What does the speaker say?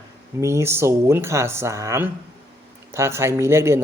มี0ค่ะ3ถ้าใครมีเลขเด่น